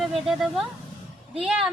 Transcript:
বেঁধে দেবো। দিয়ে।